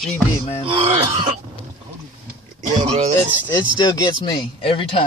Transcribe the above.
GB, man. Yeah, bro. It still gets me every time.